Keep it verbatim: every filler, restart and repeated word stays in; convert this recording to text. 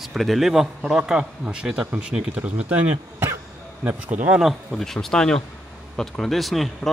Spredaj levo roka, manšeta, končniki ter vzmetenje, nepoškodovano, v odličnem stanju, prav tako na desni roki.